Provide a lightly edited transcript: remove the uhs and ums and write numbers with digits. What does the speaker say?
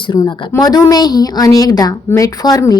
विसरू नका. मधुमेही अनेकदा मेटफॉर्मिन.